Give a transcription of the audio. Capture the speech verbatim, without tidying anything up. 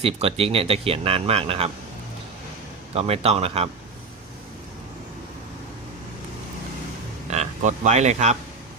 สิบ กว่าจิกเนี่ยจะเขียนนานมากนะครับ ก็ไม่ต้องนะครับ อ่ะกดไว้เลยครับ